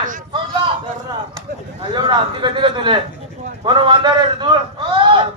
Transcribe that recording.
सोडला. एवढा तिघ तिघ तुले कोण वांदार आहे रे तू?